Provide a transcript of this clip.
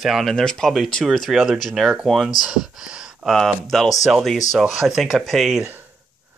Found, and there's probably two or three other generic ones that'll sell these. So I think I paid